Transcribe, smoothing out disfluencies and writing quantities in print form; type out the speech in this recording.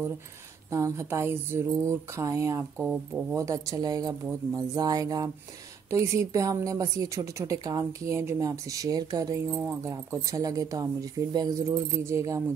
नान खताई ज़रूर खाएं, आपको बहुत अच्छा लगेगा, बहुत मज़ा आएगा। तो इस ईद पे हमने बस ये छोटे छोटे काम किए हैं जो मैं आपसे शेयर कर रही हूँ। अगर आपको अच्छा लगे तो आप मुझे फीडबैक ज़रूर दीजिएगा।